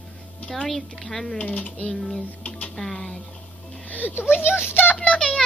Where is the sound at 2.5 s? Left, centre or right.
Left.